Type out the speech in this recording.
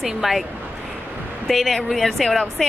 Seemed like they didn't really understand what I was saying.